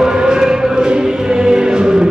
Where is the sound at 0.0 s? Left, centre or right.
Centre.